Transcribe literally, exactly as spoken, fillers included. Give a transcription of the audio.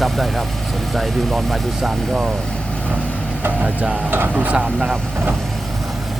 จับได้ครับ สนใจดิวลอนไมดูซานก็ อาจจะดูซานนะครับ